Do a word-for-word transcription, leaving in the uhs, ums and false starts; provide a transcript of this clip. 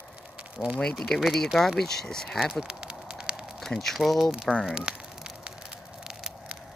One way to get rid of your garbage is have a controlled burn.